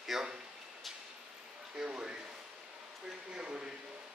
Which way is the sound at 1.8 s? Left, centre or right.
Right.